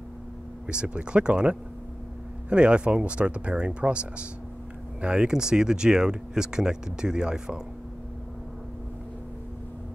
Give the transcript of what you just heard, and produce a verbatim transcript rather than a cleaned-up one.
We simply click on it, and the iPhone will start the pairing process. Now you can see the Geode is connected to the iPhone.